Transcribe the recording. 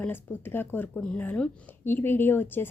మనస్ఫూర్తిగా కోరుకుంటున్నాను. ఈ వీడియో వచ్చేసి.